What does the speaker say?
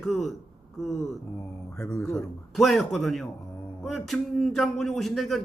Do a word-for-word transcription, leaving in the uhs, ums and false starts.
그, 그, 어, 해병대 그 사령관. 부하였거든요. 어. 그 김 장군이 오신다니까.